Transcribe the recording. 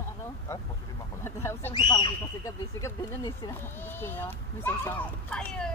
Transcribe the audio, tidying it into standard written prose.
Ano? Ay, positive ako lang. Tapos parang kita si Gab eh. Si Gab ganyan eh sila. Gusto niya. May sausawan.